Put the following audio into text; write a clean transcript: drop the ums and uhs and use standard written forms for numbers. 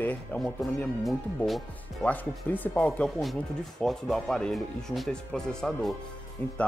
É uma autonomia muito boa. Eu acho que o principal aqui é o conjunto de fotos do aparelho e junto a esse processador. Então,